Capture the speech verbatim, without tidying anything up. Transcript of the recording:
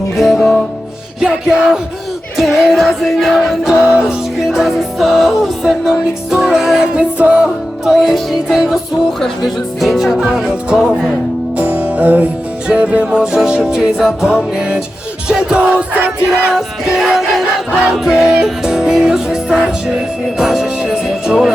Drugiego. Jak ja tyle razy miałem dość, chyba ze sto. Ze mną mikstura jakby co. To jeśli tego słuchasz, wyrzuć zdjęcia pamiątkowe. Ej, żeby może szybciej zapomnieć, że to ostatni raz, gdy jadę nad Bałtyk. I już wystarczy, chyba że się znieczulę.